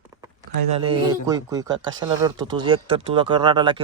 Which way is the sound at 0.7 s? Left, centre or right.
Centre.